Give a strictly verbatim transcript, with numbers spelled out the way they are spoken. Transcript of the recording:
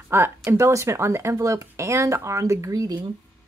Uh, embellishment on the envelope and on the greeting.